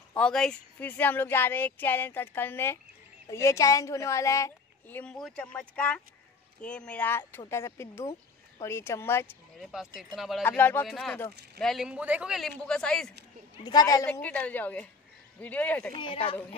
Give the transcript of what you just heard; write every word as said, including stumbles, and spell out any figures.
और गाइस फिर से हम लोग जा रहे हैं एक चैलेंज करने। ये चैलेंज होने वाला है नींबू चम्मच का। ये मेरा छोटा सा पिद्दू और ये चम्मच। मेरे पास तो इतना बड़ा अब लॉलीपॉप चूसने दो। मैं नींबू देखोगे, नींबू का साइज दिखाता है, नींबू डर जाओगे, वीडियो ही हटा हटा दोगे।